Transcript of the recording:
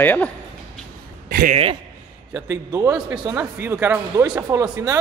Ela? É. Já tem duas pessoas na fila. O cara, dois já falou assim: não,